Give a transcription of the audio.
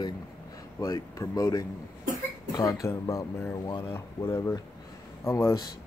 Like promoting content about marijuana, whatever. Unless